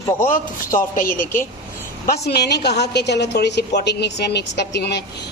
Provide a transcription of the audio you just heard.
बहुत सॉफ्ट है ये देखिए। बस मैंने कहा कि चलो थोड़ी सी पॉटिंग मिक्स में मिक्स करती हूँ मैं।